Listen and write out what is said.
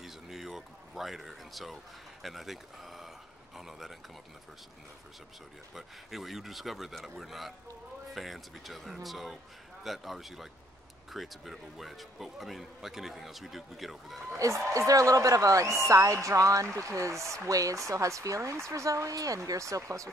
He's a New York writer, and so, and I think, oh no, that didn't come up in the first episode yet. But anyway, you discovered that we're not fans of each other, and so that obviously like creates a bit of a wedge. But I mean, like anything else, we get over that eventually. Is there a little bit of a like side drawn because Wade still has feelings for Zoe and you're still close with